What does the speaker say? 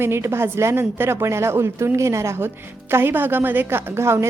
Minute भाजल्यानंतर आपण याला उलटून घेणार आहोत. काही भागामध्ये घावणे.